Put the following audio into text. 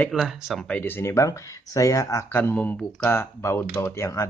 Baiklah, sampai di sini Bang. Saya akan membuka baut-baut yang ada.